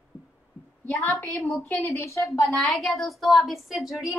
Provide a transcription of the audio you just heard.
यहाँ पे मुख्य निदेशक बनाया गया दोस्तों। अब इससे जुड़ी